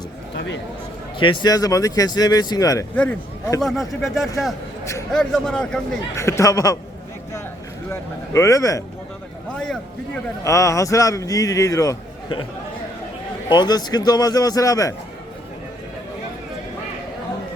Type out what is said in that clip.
Tabii. Kestiğin zaman da kestine verirsin gari. Verin. Allah nasip ederse her zaman arkandayım. Tamam. Öyle mi? Hayır, biliyor benim. Aa, Hasan abi iyidir iyidir o. Onda sıkıntı olmaz değil mi Hasan abi?